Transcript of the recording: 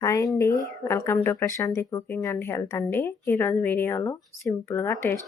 Hi అండి, welcome to Prashanti cooking and health అండి. ఈరోజు వీడియోలో సింపుల్గా టేస్ట్.